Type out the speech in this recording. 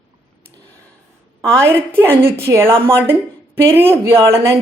1507ஆம் ஆண்டின் பெரிய வியாழன்.